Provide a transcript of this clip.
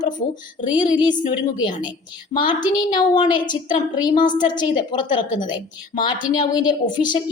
പ്രഭു re റിലീസിനൊരുങ്ങുകയാണ്. മാറ്റിനി now ആണ് ചിത്രം remaster ചെയ്ത് പുറത്തിറക്കുന്നത്. മാറ്റിനി നൗവിന്റെ ഒഫീഷ്യൽ.